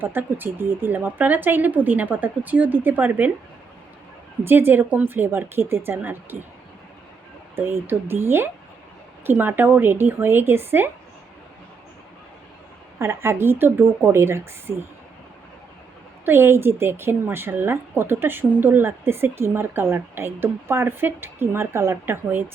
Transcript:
পাতা কুচি দিয়ে দিলাম। আপনারা চাইলে পুদিনা পাতা কুচিও দিতে পারবেন, যে যেরকম ফ্লেভার খেতে চান আর কি। তো এই তো দিয়ে কিমাটাও রেডি হয়ে গেছে। আর আগেই তো ডো করে রাখছি। তো এই যে দেখেন মাশাল্লাহ কতটা সুন্দর লাগতেছে কিমার কালারটা, একদম পারফেক্ট কিমার কালারটা হয়েছে।